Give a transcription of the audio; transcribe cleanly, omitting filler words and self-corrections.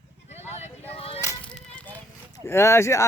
হ্যাঁ।